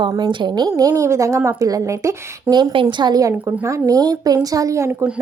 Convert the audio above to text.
Comment చేయండి. నేను ఈ విధంగా మా పిల్లల్ని అయితే నేను పెంచాలి అనుకుంటున్నా.